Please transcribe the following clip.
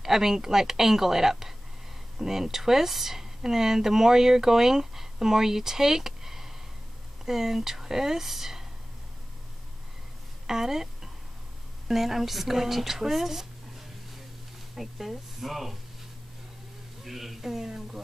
I mean, like angle it up. And then twist, and then the more you're going, the more you take. Then twist, add it, and then I'm just going to twist like this. No. Good. And then I'm going.